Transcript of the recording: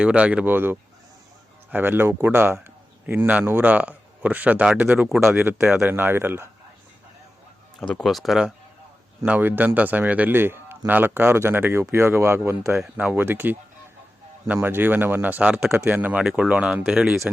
ದೇವರಾಗಿರ್ಬೋದು, ಅವೆಲ್ಲವೂ ಕೂಡ ಇನ್ನು 100 ವರ್ಷ ದಾಟಿದರೂ ಕೂಡ ಅದಿರುತ್ತೆ, ಆದರೆ ನಾವಿರಲ್ಲ. ಅದಕ್ಕೋಸ್ಕರ ನಾವು ಇದ್ದಂಥ ಸಮಯದಲ್ಲಿ ನಾಲ್ಕಾರು ಜನರಿಗೆ ಉಪಯೋಗವಾಗುವಂತೆ ನಾವು ಬದುಕಿ ನಮ್ಮ ಜೀವನವನ್ನು ಸಾರ್ಥಕತೆಯನ್ನು ಮಾಡಿಕೊಳ್ಳೋಣ ಅಂತ ಹೇಳಿ.